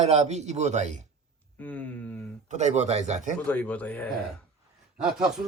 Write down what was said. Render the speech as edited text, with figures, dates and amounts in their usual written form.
Abi İbo dayı. Bu da İbo dayı zaten. Bu da İbo dayı. He. Ha, Taksun.